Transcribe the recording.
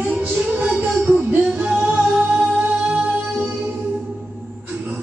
Chính là cả cuộc đời.